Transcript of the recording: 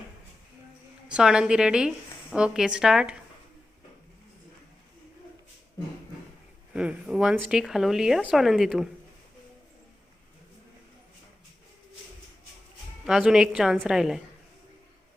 Swanandi ready? Okay, start. One stick हलवली आहे स्वानंदी तू. अजून एक चान्स राहिलाय.